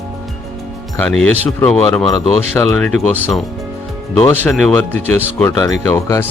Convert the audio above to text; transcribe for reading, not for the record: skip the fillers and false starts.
కానీ యేసుప్రభు వారు మన దోషాలన్నిటి కోసం దోష నివర్తి చేసుకోవటానికి అవకాశం.